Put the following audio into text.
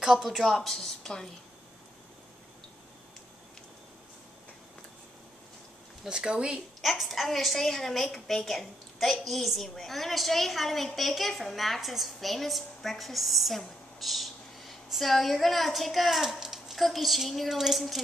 A couple drops is plenty. Let's go eat. Next, I'm going to show you how to make bacon the easy way. I'm going to show you how to make bacon for Max's famous breakfast sandwich. So you're going to take a cookie sheet and you're going to lay some